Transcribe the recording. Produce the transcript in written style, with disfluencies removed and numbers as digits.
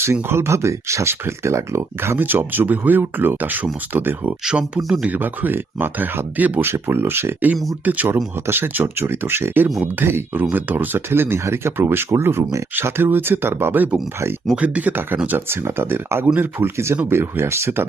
শৃঙ্খলভাবে শ্বাস ফেলতে লাগলো। ঘামে জবজবে হয়ে উঠল তার সমস্ত দেহ। সম্পূর্ণ নির্বাক হয়ে মাথায় হাত দিয়ে বসে পড়ল সে। এই মুহূর্তে চরম হতাশায় জর্জরিত সে। এর মধ্যেই রুমের দরজা ঠেলে নিহারিকা প্রবেশ করলো রুমে। সাথে রয়েছে তার বাবা এবং ভাই। মুখের দিকে তাকানো যাচ্ছে না তাদের। আগুনের ফুলকি যেন বের হয়ে আসছে তাদের।